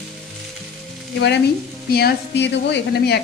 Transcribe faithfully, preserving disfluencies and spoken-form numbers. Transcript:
এবার আমি পেঁয়াজ দিয়ে দেবো। এখানে আমি এক